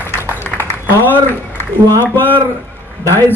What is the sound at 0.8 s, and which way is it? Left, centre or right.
Speech, right.